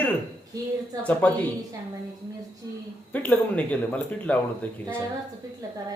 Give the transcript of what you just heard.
खीर, चपाती. चपाती, शेंगदाण्याची मिरची. पिठलं का नाही केलं? मला पिठलं आवडतं खीर. तयारच पिठलं करायला.